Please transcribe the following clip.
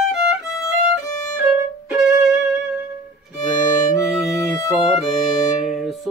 ره می فا ره.